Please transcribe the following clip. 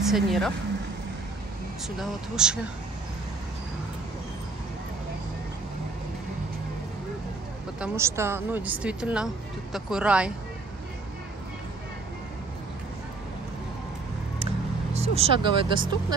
Пенсионеров. Сюда вот вышли. Потому что, ну, действительно, тут такой рай. Все в шаговой доступности.